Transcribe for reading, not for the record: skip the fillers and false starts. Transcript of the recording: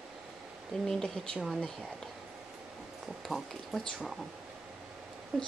Didn't mean to hit you on the head. Poor Punky, what's wrong? What's